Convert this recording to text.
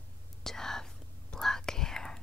To have black hair.